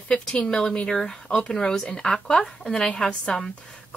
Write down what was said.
15 millimeter open rose in aqua, and then I have some